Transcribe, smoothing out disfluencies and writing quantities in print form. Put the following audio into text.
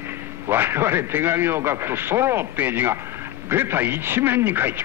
我々手紙を書くとソロって字がベタ一面に書いちゃう。